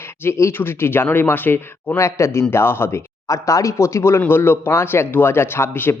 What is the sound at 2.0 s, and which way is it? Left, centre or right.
Speech, left.